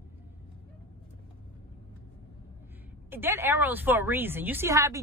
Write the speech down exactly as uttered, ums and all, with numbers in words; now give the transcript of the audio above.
That arrow's for a reason. You see how I be